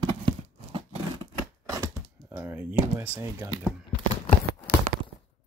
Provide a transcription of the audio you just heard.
Alright, USA Gundam.